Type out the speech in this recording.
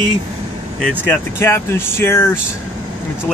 It's got the captain's chairs. It's